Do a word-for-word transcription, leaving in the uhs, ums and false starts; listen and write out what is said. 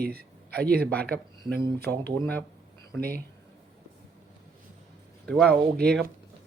ยี่สิบบาทครับหนึ่งสองศูนย์นะครับ วันนี้ ถือว่าโอเคครับ